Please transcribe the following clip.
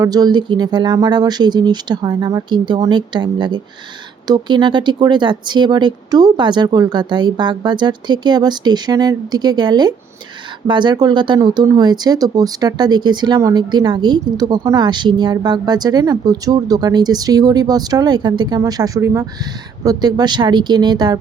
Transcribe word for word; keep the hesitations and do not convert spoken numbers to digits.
জলদি কিনে ফেলে। আমার আবার সেই জিনিসটা হয় না, আমার কিনতে অনেক টাইম লাগে। তো কেনাকাটি করে যাচ্ছি এবার একটু বাজার কলকাতায়। বাগবাজার থেকে আবার স্টেশনের দিকে গেলে বাজার কলকাতা নতুন হয়েছে, তো পোস্টারটা দেখেছিলাম অনেক দিন আগেই, কিন্তু কখনো আসিনি। আর বাগবাজারে না প্রচুর দোকান, এই যে শ্রীহরি বস্ত্রালয়, এখান থেকে আমার শাশুড়ি মা প্রত্যেকবার শাড়ি কেনে। তার।